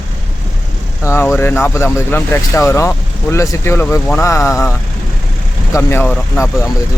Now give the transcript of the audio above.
ஒரு 40-50 kilometre extra வரும். உள்ளே சிட்டி உள்ள போய் போனால் கம்மியாக வரும், 40-50.